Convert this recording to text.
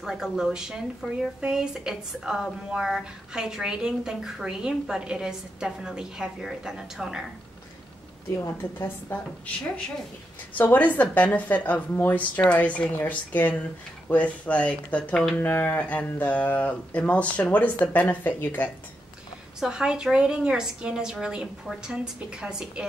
Like a lotion for your face. It's more hydrating than cream, but it is definitely heavier than a toner. Do you want to test that? Sure. So what is the benefit of moisturizing your skin with like the toner and the emulsion? What is the benefit you get? So hydrating your skin is really important because it